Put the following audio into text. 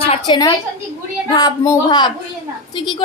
ছাড়ছে না। ভাব মৌ ভাব, তুই কি।